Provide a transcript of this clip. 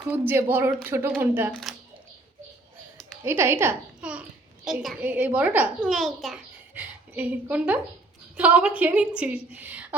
খুঁজছে বড় ছোট কোনটা? এইটা এইটা? হ্যাঁ, এটা। এই বড়টা? না, এটা। এই কোনটা? তা আবার খেয়ে নিচ্ছিস।